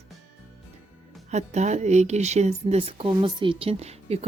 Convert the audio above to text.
Hatta girişinizin de sık olması için yukarı.